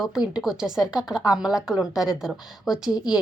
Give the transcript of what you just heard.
లోపు ఇంటికి వచ్చేసరికి అక్కడ అమ్మలక్కలు ఉంటారు ఇద్దరు. వచ్చి.